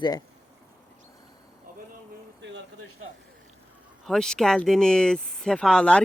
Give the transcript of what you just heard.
Abone olmayı unutmayın arkadaşlar. Hoş geldiniz. Sefalar.